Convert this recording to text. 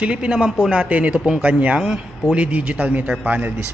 Silipin naman po natin ito pong kanyang fully digital meter panel display.